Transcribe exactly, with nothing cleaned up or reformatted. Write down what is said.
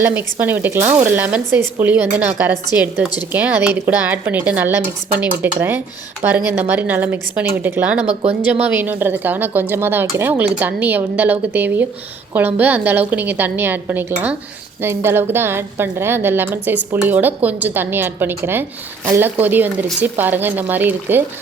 நல்லா மிக்ஸ் பண்ணி விட்டுக்கலாம். ஒரு லெமன் சைஸ் புளி வந்து நான் கரைச்சி எடுத்து வச்சுருக்கேன். அதை இது கூட ஆட் பண்ணிவிட்டு நல்லா மிக்ஸ் பண்ணி விட்டுக்கிறேன். பாருங்கள், இந்த மாதிரி நல்லா மிக்ஸ் பண்ணி விட்டுக்கலாம். நம்ம கொஞ்சமாக வேணுன்றதுக்காக நான் கொஞ்சமாக தான் வைக்கிறேன். உங்களுக்கு தண்ணி எந்த அளவுக்கு தேவையோ குழம்பு அந்த அளவுக்கு நீங்கள் தண்ணி ஆட் பண்ணிக்கலாம். நான் இந்த அளவுக்கு தான் ஆட் பண்ணுறேன். அந்த லெமன் சைஸ் புளியோட கொஞ்சம் தண்ணி ஆட் பண்ணிக்கிறேன். நல்லா கொதி வந்துருச்சு. பாருங்கள், இந்த மாதிரி இருக்குது.